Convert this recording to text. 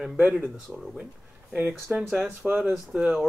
Embedded in the solar wind, and it extends as far as the